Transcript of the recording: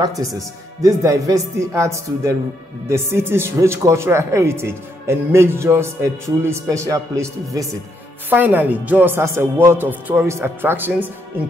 Practices. This diversity adds to the city's rich cultural heritage and makes Jos a truly special place to visit. Finally, Jos has a wealth of tourist attractions,